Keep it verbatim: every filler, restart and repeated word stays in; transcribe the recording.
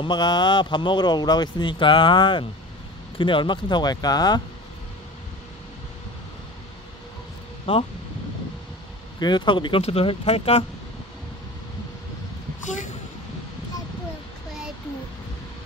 엄마가 밥 먹으러 오라고 했으니까 그네 얼마큼 타고 갈까? 어? 그네도 타고 미끄럼틀도 탈까? 그래도 그래도.